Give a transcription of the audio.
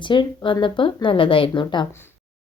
വന്നപ്പോൾ നല്ലതായിരുന്നു കേട്ടോ.